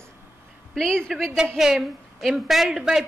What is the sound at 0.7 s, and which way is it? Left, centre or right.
Speech, centre.